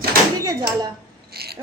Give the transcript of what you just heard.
চারিদিকে জ্বালা।